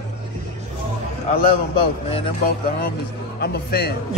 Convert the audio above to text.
I love them both, man. Them both the homies. I'm a fan.